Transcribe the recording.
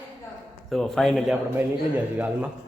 તો ફાઇનલી આપણે બહાર નીકળી ગયા છીએ હાલમાં.